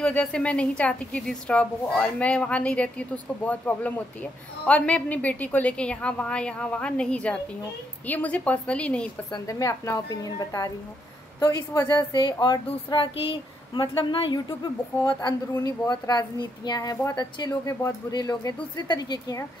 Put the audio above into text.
वजह से मैं नहीं चाहती कि डिस्टर्ब हो, और मैं वहाँ नहीं रहती हूँ तो उसको बहुत प्रॉब्लम होती है। और मैं अपनी बेटी को लेके यहाँ वहाँ यहाँ वहाँ नहीं जाती हूँ, ये मुझे पर्सनली नहीं पसंद है, मैं अपना ओपिनियन बता रही हूँ, तो इस वजह से। और दूसरा कि मतलब ना यूट्यूब पे बहुत अंदरूनी बहुत राजनीतियाँ हैं, बहुत अच्छे लोग हैं, बहुत बुरे लोग हैं, दूसरे तरीके के हैं।